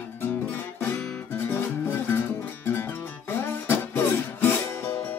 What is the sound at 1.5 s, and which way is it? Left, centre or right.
Music, left.